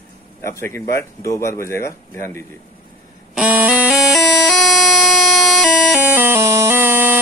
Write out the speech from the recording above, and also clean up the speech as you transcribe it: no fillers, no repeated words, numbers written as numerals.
अब second part दो बार बजेगा, ध्यान दीजिए।